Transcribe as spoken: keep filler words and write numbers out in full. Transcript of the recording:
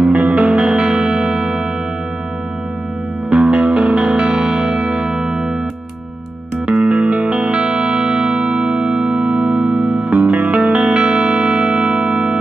(no speech)